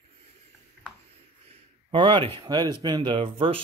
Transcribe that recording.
Alrighty, that has been the